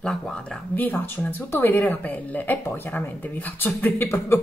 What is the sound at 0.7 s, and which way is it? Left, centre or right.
Speech, left.